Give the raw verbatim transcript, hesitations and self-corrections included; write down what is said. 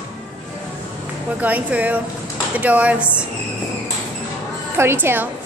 We're going through the doors. Ponytail.